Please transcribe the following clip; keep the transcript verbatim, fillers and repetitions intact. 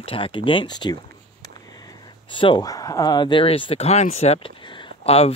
Attack against you. So, uh, there is the concept of